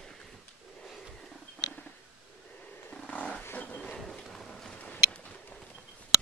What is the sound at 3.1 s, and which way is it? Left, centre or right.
Wild animals, left.